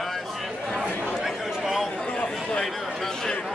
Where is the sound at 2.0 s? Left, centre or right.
Centre.